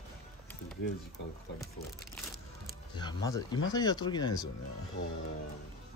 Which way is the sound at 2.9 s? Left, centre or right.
Centre.